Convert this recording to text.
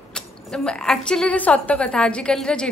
Actually ସତ କଥା, ଆଜିକାଲିର।